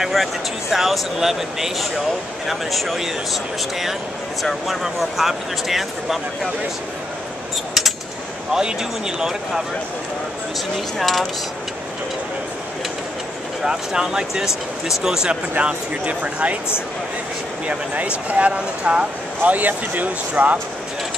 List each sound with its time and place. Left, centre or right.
0.1 s speech: centre
4.4 s speech: centre
8.5 s speech: centre
11.0 s speech: centre
13.7 s speech: centre
15.5 s speech: right
17.6 s speech: right